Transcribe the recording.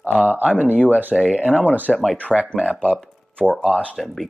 I'm in the USA and I want to set my track map up for Austin.